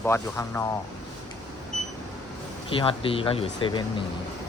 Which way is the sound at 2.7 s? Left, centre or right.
Centre.